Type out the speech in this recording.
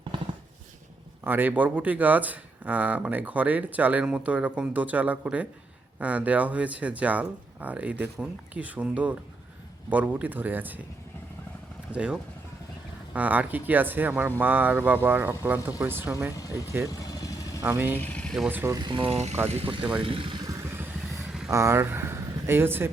আর এই বরবটি গাছ মানে ঘরের চালের মতো এরকম দোচালা করে দেওয়া হয়েছে জাল। আর এই দেখুন কি সুন্দর বরবটি ধরে আছে। যাই হোক, আর কি কি আছে, আমার মা আর বাবার অক্লান্ত পরিশ্রমে এই ক্ষেত। আমি এবছর কোনো কাজই করতে পারিনি। আর এই হচ্ছে।